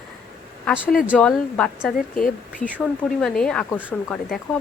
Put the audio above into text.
আসলে জল বাচ্চাদেরকে ভীষণ পরিমাণে আকর্ষণ করে। দেখো।